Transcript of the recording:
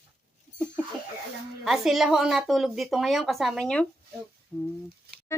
Ah, sila ho ang natulog dito ngayon kasama nyo? Oh.